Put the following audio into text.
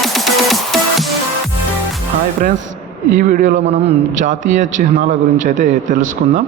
Hi friends, ఈ వీడియోలో మనం జాతీయ చిహ్నాల గురించి అయితే తెలుసుకుందాం.